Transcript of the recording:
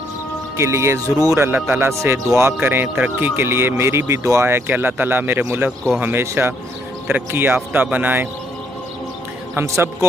के लिए ज़रूर अल्लाह ताला से दुआ करें तरक्की के लिए। मेरी भी दुआ है कि अल्लाह ताला मेरे मुल्क को हमेशा तरक्की याफ्ता बनाए। हम सबको।